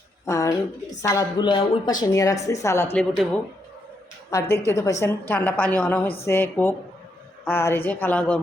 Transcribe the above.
আর সালাদগুলো ওই পাশে নিয়ে রাখছি, সালাদ লেবু টেবু। আর দেখতে তো পাইছেন ঠান্ডা পানিও আনা হয়েছে, কোক। আর এই যে খালা গরম।